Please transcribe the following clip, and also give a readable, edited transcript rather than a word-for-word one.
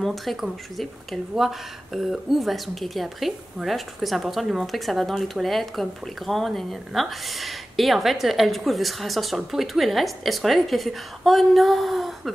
Montrer comment je faisais pour qu'elle voit où va son caca après. Voilà, je trouve que c'est important de lui montrer que ça va dans les toilettes, comme pour les grands, nanana. Et en fait, elle du coup, elle veut se rasseoir sur le pot et tout, elle reste, elle se relève et puis elle fait « Oh non !»